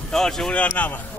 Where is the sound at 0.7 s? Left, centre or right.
Left.